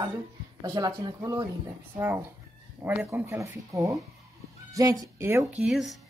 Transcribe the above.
Da gelatina colorida, pessoal. Olha como que ela ficou. Gente, eu quis.